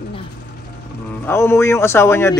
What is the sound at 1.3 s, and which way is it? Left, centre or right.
A man's voice, centre.